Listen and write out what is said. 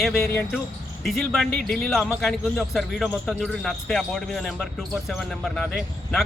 Variant diesel బండి ఢిల్లీలో అమ్మకానికి ఉంది. ఒకసారి వీడియో మొత్తం చూడండి. నచ్చితే ఆ బోర్డు మీద నెంబర్ 247 నెంబర్ నాదే. నాకు.